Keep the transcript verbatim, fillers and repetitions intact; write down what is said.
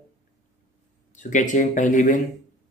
શું કહે છે પહેલી બેન?